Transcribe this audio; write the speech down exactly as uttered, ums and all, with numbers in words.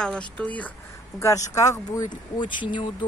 Что их в горшках будет очень неудобно.